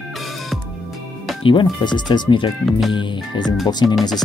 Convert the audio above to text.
Y bueno, pues este es el unboxing innecesario.